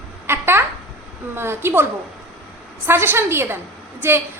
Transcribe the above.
একটা কি বলবো, সাজেশন দিয়ে দেন যে।